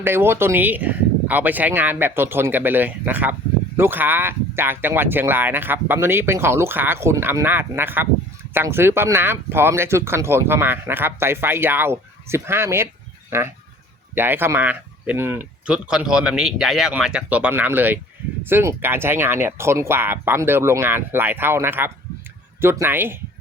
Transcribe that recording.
ไดโวตัวนี้เอาไปใช้งานแบบทนๆกันไปเลยนะครับ ลูกค้าจากจังหวัดเชียงรายนะครับปั๊มตัวนี้เป็นของลูกค้าคุณอำนาจนะครับ สั่งซื้อปั๊มน้ำพร้อมและชุด control เข้ามานะครับสายไฟยาว 15 เมตรนะ ย้ายเข้ามาเป็นชุด control แบบนี้ย้ายแยกออกมาจากตัวปั๊มน้ำเลย ซึ่งการใช้งานเนี่ยทนกว่าปั๊มเดิมโรงงานหลายเท่านะครับ จุดไหน